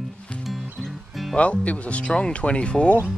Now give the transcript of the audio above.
Well, it was a strong 24.